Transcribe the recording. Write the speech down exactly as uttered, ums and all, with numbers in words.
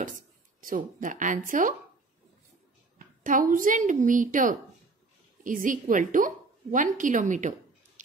So the answer, thousand meter is equal to one kilometer.